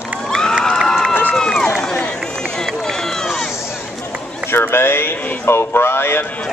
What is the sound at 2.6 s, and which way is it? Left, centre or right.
Run, centre.